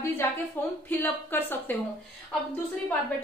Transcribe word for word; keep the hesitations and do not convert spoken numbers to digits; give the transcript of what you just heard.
भी जाके form fill up कर सकते हो। अब दूसरी बात बेटा।